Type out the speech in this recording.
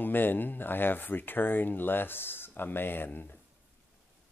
Men, I have returned less a man.